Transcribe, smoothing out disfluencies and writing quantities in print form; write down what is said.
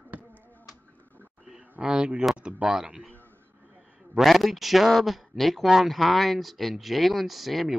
I think we go off the bottom. Bradley Chubb, Naquan Hines, and Jaylen Samuels.